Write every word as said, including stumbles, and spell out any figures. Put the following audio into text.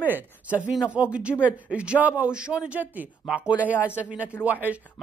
سفينة فوق الجبل، إيش جابها وشلون اجتي؟ معقولة هي هاي سفينة الوحش؟